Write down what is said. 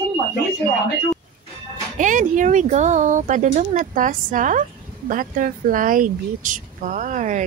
And here we go. Padulong na ta sa Butterfly Beach Park.